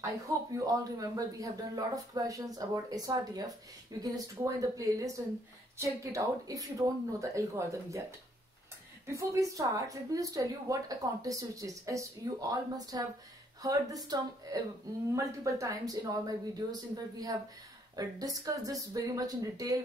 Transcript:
I hope you all remember we have done a lot of questions about SRTF. You can just go in the playlist and check it out if you don't know the algorithm yet. Before we start, let me just tell you what a context switch is. As you all must have heard this term multiple times in all my videos. In fact, we have discussed this very much in detail.